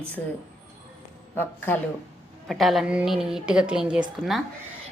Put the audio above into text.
వక్కలు, పటాలన్నీ నీట్గా క్లీన్ చేసుకున్నా.